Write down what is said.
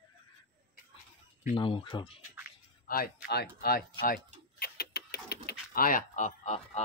নামুক সব। আয় আয় আয় আয় আয় আ আ।